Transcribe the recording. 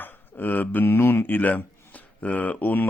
bin Nun ile.